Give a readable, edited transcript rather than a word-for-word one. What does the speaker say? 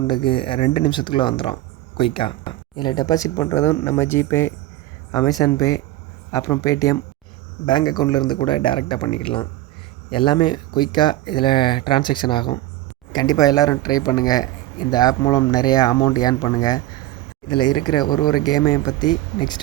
2 நிமிஷத்துக்குள்ளே வந்துடும் குயிக்காக. இதில் டெபாசிட் பண்ணுறதும் நம்ம ஜிபே, அமேசான் பே, அப்புறம் பேடிஎம், பேங்க் அக்கௌண்ட்லேருந்து கூட டேரெக்டாக பண்ணிக்கலாம். எல்லாமே குயிக்காக இதில் டிரான்சாக்ஷன் ஆகும். கண்டிப்பாக எல்லோரும் ட்ரை பண்ணுங்கள். இந்த ஆப் மூலம் நிறையா அமௌண்ட் ஏர்ன் பண்ணுங்கள். இதில் இருக்கிற ஒரு ஒரு கேமையும் பற்றி நெக்ஸ்ட்.